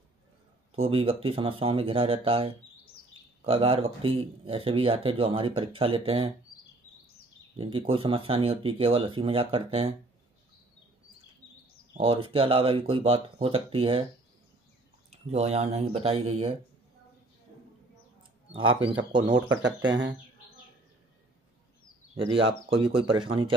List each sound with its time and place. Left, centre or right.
0.7 s speech: right
7.5 s speech: right
11.9 s speech: right
15.0 s speech: right
18.5 s speech: right
19.5 s speech: right
22.7 s speech: right